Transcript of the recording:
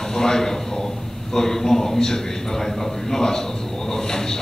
トライアルとそういうものを見せていただいたというのが一つ驚きでした。